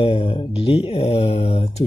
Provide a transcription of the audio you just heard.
بلي.